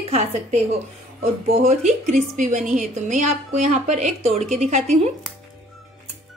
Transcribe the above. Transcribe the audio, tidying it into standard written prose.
खा सकते हो और बहुत ही क्रिस्पी बनी है। तो मैं आपको यहाँ पर एक तोड़ के दिखाती हूँ।